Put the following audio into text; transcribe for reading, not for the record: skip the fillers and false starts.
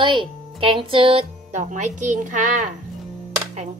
ย แกงจืดดอกไม้จีนค่ะ แข็ง